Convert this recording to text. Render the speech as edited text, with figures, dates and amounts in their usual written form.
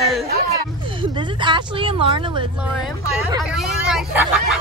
This is Ashley and Lauren Elizabeth. Lauren. I'm eating my.